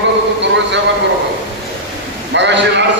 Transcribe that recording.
बोलत होतो थोरवे साहेबांबरोबर. मगाशी लाड.